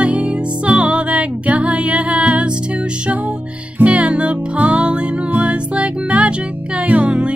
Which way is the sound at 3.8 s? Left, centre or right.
Right.